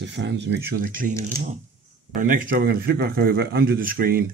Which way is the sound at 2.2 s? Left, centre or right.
Right.